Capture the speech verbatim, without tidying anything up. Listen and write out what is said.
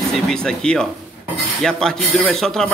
Serviço aqui, ó. E a partir de hoje vai só trabalhar.